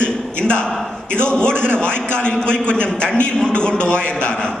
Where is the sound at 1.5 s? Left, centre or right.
Right.